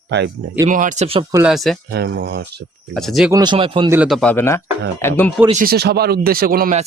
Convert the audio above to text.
59। Imo WhatsApp সব খোলা আছে? হ্যাঁ, হোয়াটসঅ্যাপ। আচ্ছা, যে কোনো সময় ফোন দিলে তো পাবে না? হ্যাঁ। একদম পরিশেষে সবার উদ্দেশ্যে কোনো।